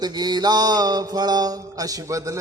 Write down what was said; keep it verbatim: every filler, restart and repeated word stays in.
गेला फळा अशी बदल.